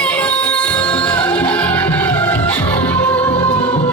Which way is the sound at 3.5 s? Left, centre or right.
Centre.